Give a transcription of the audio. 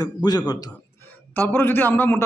বুঝে করতে হয়। তারপরে যদি আমরা মোটামুটি।